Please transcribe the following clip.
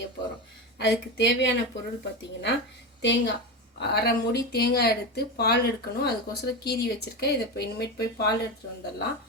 போகிறோம். அதுக்கு தேவையான பொருள் பார்த்திங்கன்னா தேங்காய், அரை மூடி தேங்காய் எடுத்து பால் எடுக்கணும். அதுக்கோசரம் கீறி வச்சுருக்கேன். இதை இப்போ இனிமேட் போய் பால் எடுத்துகிட்டு வந்துடலாம்.